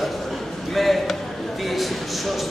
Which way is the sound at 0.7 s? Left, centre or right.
Centre.